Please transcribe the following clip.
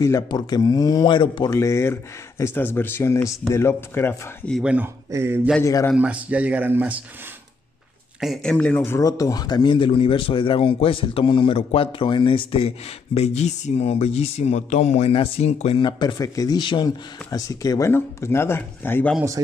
Fila porque muero por leer estas versiones de Lovecraft y bueno, ya llegarán más, ya llegarán más. Emblem of Roto, también del universo de Dragon Quest, el tomo número 4 en este bellísimo, bellísimo tomo en A5, en una Perfect Edition. Así que bueno, pues nada, ahí vamos, ahí.